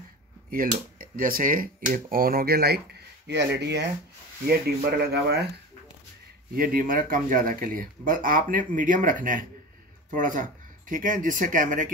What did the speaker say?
ये लो, जैसे ये ऑन हो गया लाइट, ये एलईडी है, ये डिमर लगा हुआ है, ये डिमर है कम ज़्यादा के लिए, बस आपने मीडियम रखना है थोड़ा सा, ठीक है, जिससे कैमरे की।